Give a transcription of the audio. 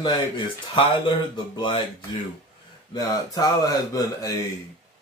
Name is Tyler the Black Jew. Now, Tyler has been a